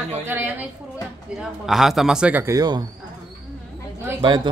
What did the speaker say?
Ajá, está más seca que yo. Vaya, entonces.